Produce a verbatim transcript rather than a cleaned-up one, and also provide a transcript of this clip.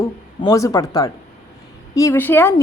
మోజుపడతాడు. ఈ విషయాన్ని.